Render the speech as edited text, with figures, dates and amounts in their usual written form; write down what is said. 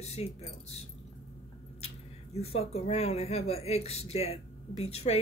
Seatbelts. You fuck around and have an ex that betrayed.